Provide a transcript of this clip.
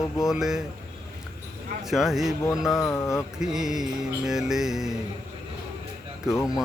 বলে, চাহিব না আখি মেলে। তোমার।